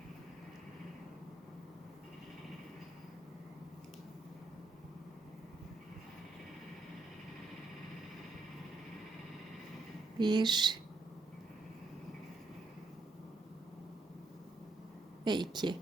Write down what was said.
1 ve 2.